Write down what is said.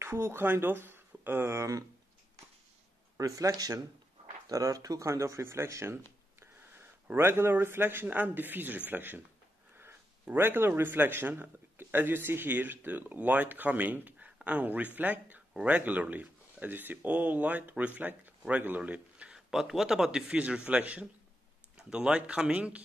Two kind of reflection. There are two kind of reflection: regular reflection and diffuse reflection. Regular reflection, as you see here, the light coming and reflect regularly. As you see, all light reflect regularly. But what about diffuse reflection? The light coming.